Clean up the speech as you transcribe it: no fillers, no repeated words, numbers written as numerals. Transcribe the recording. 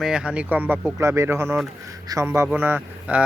Honeycomb বা পোকড়া বের হওয়ার সম্ভাবনা।